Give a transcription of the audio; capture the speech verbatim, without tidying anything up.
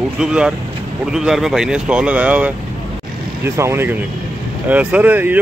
उर्दू बाज़ार उर्दू बाज़ार में भाई ने स्टॉल लगाया हुआ है। जी अस्सलाम वालेकुम जी। सर ये।